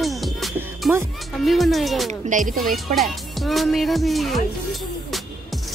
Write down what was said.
मस्त, हम भी बनाएगा। डायरी तो वेस्ट पड़ा है। हाँ, मेरा भी।